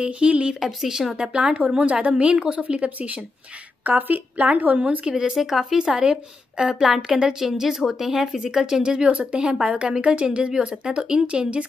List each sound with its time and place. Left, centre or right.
0.0 s speech: right
0.6 s a woman's voice: centre
1.1 s a woman's voice: right
3.8 s a woman's voice: right
5.0 s speech: right
5.3 s a woman's voice: centre
5.8 s a woman's voice: centre